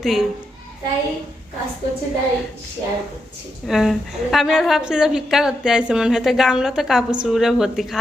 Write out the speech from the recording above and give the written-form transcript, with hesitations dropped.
তাই কাজ করছে, তাই শেয়ার করছি। হ্যাঁ, আমি আর ভাবছি যে ভিক্ষা করতে আইছে মনে হয়, তো গামলা তো কাপড় চুপড়ে ভর্তি।